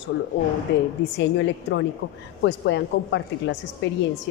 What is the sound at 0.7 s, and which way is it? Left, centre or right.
A woman's voice, left.